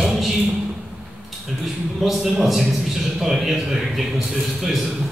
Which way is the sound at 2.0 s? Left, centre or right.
Centre.